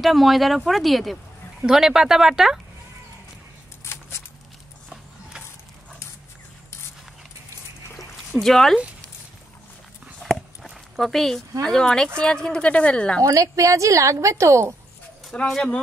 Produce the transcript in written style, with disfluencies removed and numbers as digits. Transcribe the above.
এটা ময়দার উপরে দিয়ে দেব। ধনে পাতা বাটা, জল। পপি, আজ অনেক পেঁয়াজ কিন্তু কেটে ফেললাম। অনেক পেঁয়াজই লাগবে তো।